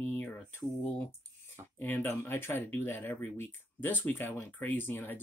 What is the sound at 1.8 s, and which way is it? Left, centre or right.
Speech, left.